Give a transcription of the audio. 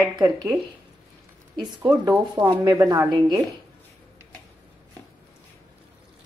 Add करके इसको dough form में बना लेंगे।